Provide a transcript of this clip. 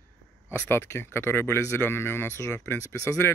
Остатки, которые были зелеными, у нас уже, в принципе, созрели.